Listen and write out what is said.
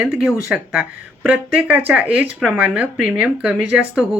घेऊ शकता. प्रत्येकाच्या एजप्रमाणे प्रीमियम कमी जास्त होऊ.